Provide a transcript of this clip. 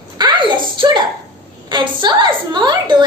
Alice stood up and saw a small door.